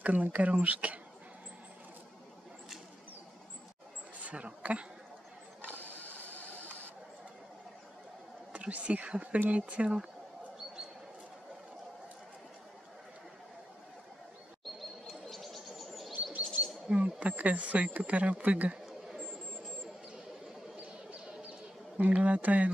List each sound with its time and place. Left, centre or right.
0.0 s speech: right
4.2 s speech: right
5.8 s a sound: right
8.5 s speech: right
14.6 s chirp: centre
16.6 s bird: right
16.9 s speech: right
20.8 s a sound: right
21.9 s speech: right